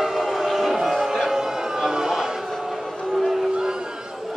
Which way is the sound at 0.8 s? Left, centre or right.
Centre.